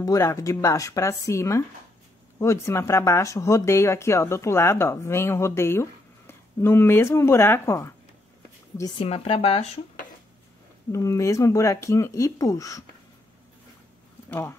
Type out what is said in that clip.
Buraco de baixo pra cima, ou de cima pra baixo, rodeio aqui, ó, do outro lado, ó, vem o rodeio no mesmo buraco, ó, de cima pra baixo, no mesmo buraquinho e puxo, ó.